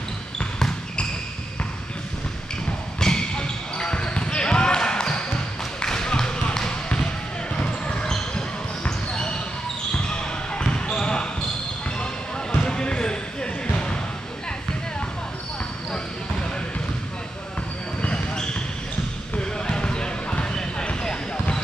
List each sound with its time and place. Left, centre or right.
3.0 s basketball bounce: centre
12.5 s basketball bounce: left
18.0 s basketball bounce: left